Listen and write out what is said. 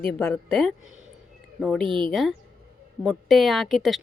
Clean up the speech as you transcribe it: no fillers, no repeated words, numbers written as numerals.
ಬರುತ್ತೆ. ನೋಡಿ, ಈಗ ಮೊಟ್ಟೆ ಹಾಕಿದ ತಕ್ಷಣ.